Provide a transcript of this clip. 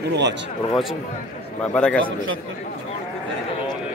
Urg'och. Urg'ochimi? Barakasini bersin.